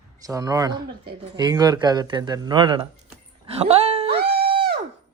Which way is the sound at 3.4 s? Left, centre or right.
Centre.